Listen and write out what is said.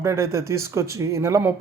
update అయితే తీసుకొచ్చి ఈ నెల